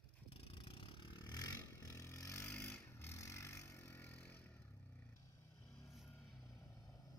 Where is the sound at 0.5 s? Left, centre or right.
Left.